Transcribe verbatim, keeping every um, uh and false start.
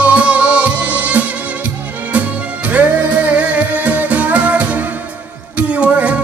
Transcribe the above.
왜 나를 미워했.